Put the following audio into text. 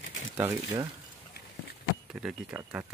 Tarik dia. Okay, dia pergi ke atas.